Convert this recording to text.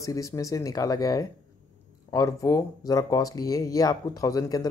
Series में से निकाला गया है और वो ज़रा कॉस्टली है। ये आपको 1000 के अंदर।